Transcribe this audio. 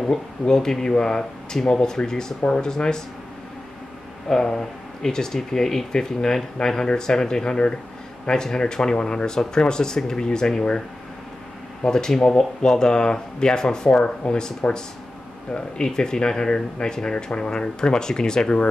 Will give you T-Mobile 3G support, which is nice. HSDPA 850, 900, 1700, 1900, 2100. So pretty much this thing can be used anywhere. While the T-Mobile, while the iPhone 4 only supports 850, 900, 1900, 2100. Pretty much you can use everywhere.